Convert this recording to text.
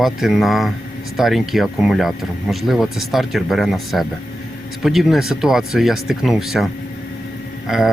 На старенький акумулятор. Можливо, це стартер бере на себе. З подібною ситуацією я стикнувся.